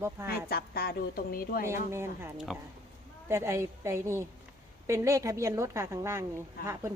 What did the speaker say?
บ่พลาด ให้จับตาดูตรงนี้ด้วย แม่น เนาะ แม่นค่ะนี่ค่ะ แต่ไอ้นี่ เป็นเลขทะเบียนรถค่ะข้างล่างนี่พระเพิ่น